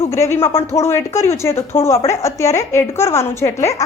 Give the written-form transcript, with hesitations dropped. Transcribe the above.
ગ્રેવીમાં પણ થોડું એડ કર્યું છે, તો થોડું આપણે અત્યારે એડ કરવાનું છે, એટલે.